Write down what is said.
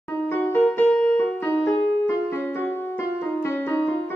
(no speech)